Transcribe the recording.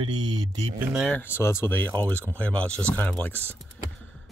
Pretty deep in there, so that's what they always complain about. It's just kind of like